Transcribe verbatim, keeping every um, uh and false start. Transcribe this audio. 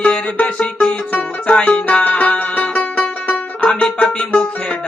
এর বেশি কিছু চাই না। আমি পাপি মুখে।